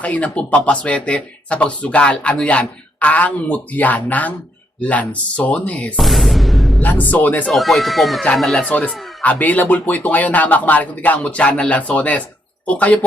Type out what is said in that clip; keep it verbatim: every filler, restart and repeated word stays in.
Kainam pong pampaswerte sa pagsusugal. Ano yan? Ang mutya ng lansones. Lansones. Opo, ito po, mutya ng lansones. Available po ito ngayon ha, mga kumare kutiga, ang mutya ng lansones. Kung kayo po